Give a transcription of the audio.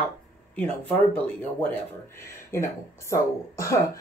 You know, verbally or whatever, you know. So